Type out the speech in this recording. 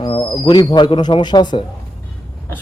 গরিব হয়, কোনো সমস্যা আছে?